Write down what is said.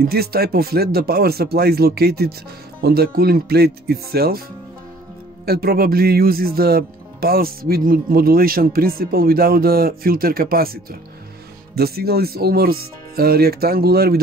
In this type of LED, the power supply is located on the cooling plate itself and probably uses the pulse width modulation principle without a filter capacitor. The signal is almost rectangular with